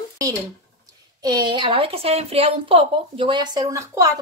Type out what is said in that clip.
Miren, a la vez que se haya enfriado un poco, yo voy a hacer unas 4.